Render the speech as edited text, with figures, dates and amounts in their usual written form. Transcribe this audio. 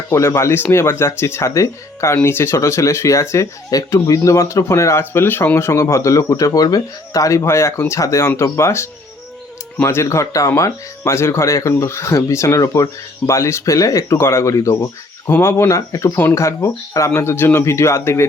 কোলে বালিশ নিয়ে এবার যাচ্ছি ছাদে, কারণ নিচে ছোট ছেলে শুয়ে আছে। একটু বিন্দুমাত্র ফোনের আওয়াজ পেলে সঙ্গে সঙ্গে ভদ্রলোক উঠে পড়বে, তারই ভয়ে এখন ছাদে অন্তর্বাস। মাঝের ঘরটা আমার, মাঝের ঘরে এখন বিছানার ওপর বালিশ ফেলে একটু গড়াগড়ি দেবো, ঘুমাবো না, একটু ফোন ঘাঁটবো। আর আপনাদের জন্য ভিডিও অর্ধেক।